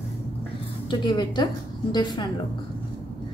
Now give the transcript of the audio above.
to give it a different look.